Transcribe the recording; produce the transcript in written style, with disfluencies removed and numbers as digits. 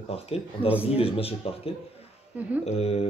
باركي، هذا زليج ماشي باركي.